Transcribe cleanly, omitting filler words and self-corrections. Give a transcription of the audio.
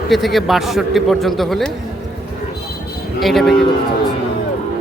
থেকে 62 পর্যন্ত হলে এইটা বিক্রি করতে চাচ্ছি।